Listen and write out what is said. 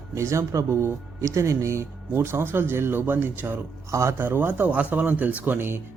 నిజాం ప్రభువు ఇతనిని 3 సంవత్సరాల జైల్లో బంధించారు. ఆ తరువాత వాస్తవాలను తెలుసుకొని